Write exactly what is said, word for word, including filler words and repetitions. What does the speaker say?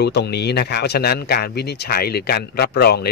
รู้ตรงนี้นะครับเพราะฉะนั้นการวินิจฉัยหรือการรับรองใน